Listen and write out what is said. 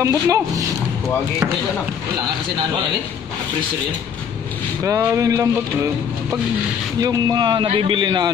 Lambot, no? Kuwagi. Wala nga kasi na ano lagi. Freezer yun. Grabe yung lambot. Pag yung mga nabibili na.